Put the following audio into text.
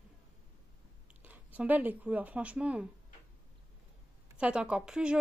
Elles sont belles les couleurs, franchement. Ça va être encore plus joli.